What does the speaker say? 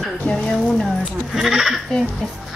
Aquí había una, ¿verdad? Yo le quité esta.